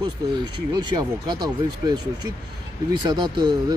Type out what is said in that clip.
Fost și el și avocat au venit spre sfârșit, li s-a dat.